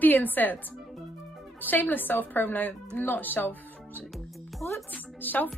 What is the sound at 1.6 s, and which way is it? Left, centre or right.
A woman's voice, left.